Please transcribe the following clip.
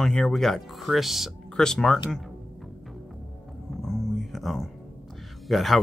Here we got Chris Martin. We got Howie.